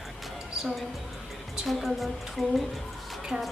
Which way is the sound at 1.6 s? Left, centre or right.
Centre.